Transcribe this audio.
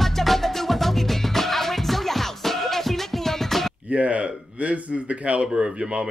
Yeah, this is the caliber of your mama